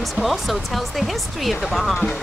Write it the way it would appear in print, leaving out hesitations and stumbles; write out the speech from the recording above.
Also tells the history of the Bahamas.